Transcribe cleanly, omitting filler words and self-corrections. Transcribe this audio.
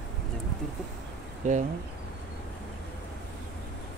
Diyan motor ko. Kaya nga.